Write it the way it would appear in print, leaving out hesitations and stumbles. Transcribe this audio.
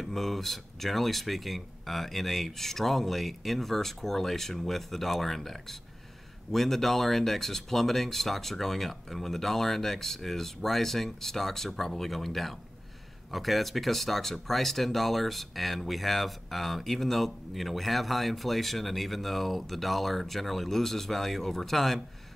Moves, generally speaking, in a strongly inverse correlation with the dollar index. When the dollar index is plummeting, stocks are going up. And when the dollar index is rising, stocks are probably going down. Okay, that's because stocks are priced in dollars, and we have, even though we have high inflation, and even though the dollar generally loses value over time,